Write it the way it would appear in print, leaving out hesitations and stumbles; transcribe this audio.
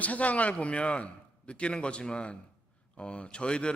세상을 보면 느끼는 거지만 저희들.